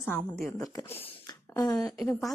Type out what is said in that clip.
சாமந்தி வந்திருக்கு. எனக்கு.